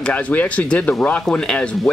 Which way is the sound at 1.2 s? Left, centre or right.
Centre.